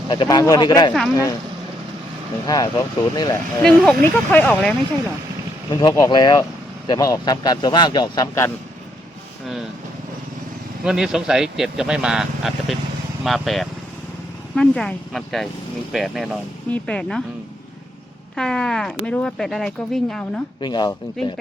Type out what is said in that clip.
อาจจะมางวดนี้ก็ได้ ออกเลขซ้ำนะ 1520นี่แหละ 16นี่ก็เคยออกแล้วไม่ใช่เหรอ 16ออกแล้ว แต่มาออกซ้ำกันส่วนมากจะออกซ้ำกัน งวดนี้สงสัย7จะไม่มา อาจจะเป็นมา8 มั่นใจ มั่นใจมี8แน่นอน มี8เนาะ อืม ถ้าไม่รู้ว่า8อะไรก็วิ่งเอาเนาะ วิ่งเอาวิ่ง วิ่ง 8